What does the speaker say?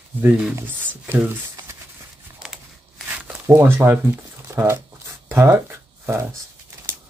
These, because what one shall I open for Perk first?